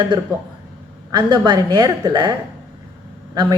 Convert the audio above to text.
இழந்திருப்போம். அந்த மாதிரி நேரத்தில் நம்ம.